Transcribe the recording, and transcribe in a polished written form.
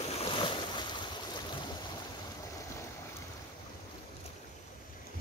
(no speech)